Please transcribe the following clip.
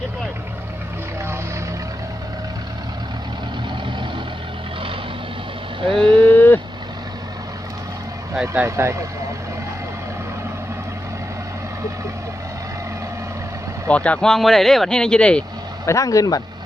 เออ ตาย ตาย ตาย ออกจากห้องบ่ได้เด้ บัดนี้นะ คิดได้ ไปทางอื่นบัด